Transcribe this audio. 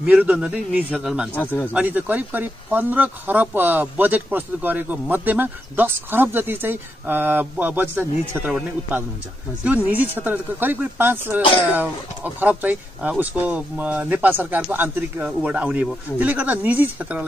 मेरुदण्ड नै निजी क्षेत्रले मान्छ। अनि त करिब करिब 15 खरब बजेट प्रस्तुत गरेको मध्येमा 10 खरब जति चाहिँ बजेट चाहिँ निजी क्षेत्रबाट नै उत्पादन हुन्छ। त्यो निजी क्षेत्र करिब करिब 5 खरब चाहिँ उसको नेपाल सरकारको आन्तरिक उबाट आउने भयो। त्यसले गर्दा निजी क्षेत्रलाई।